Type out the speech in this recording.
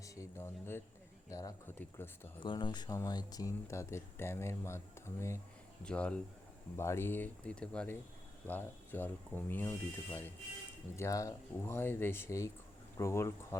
সেই দ্বন্দ্বের দ্বারা ক্ষতিগ্রস্ত হবে। কোনো সময় চীন তাদের ড্যামের মাধ্যমে জল বাড়িয়ে দিতে পারে বা জল কমিয়েও দিতে পারে, যা উভয় দেশেই প্রবল।